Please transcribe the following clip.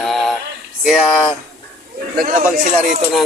Kaya nag-abang sila rito ng